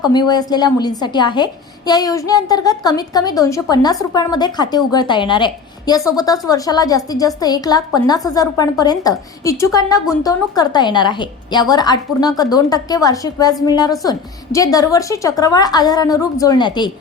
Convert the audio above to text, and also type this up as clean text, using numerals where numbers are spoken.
कमी वय असलेल्या मुलींसाठी आहे. या योजनेअंतर्गत कमीत कमी 250 रुपयांमध्ये खाते उघडता येणार आहे. यासोबतच वर्षाला जास्तीत जास्त 1,50,000 रुपयांपर्यंत इच्छुकांना गुंतवणूक करता येणार आहे. यावर 8.2% वार्षिक व्याज मिळणार असून जे दरवर्षी चक्रवाढ आधारानुरूप जोडण्यात येईल.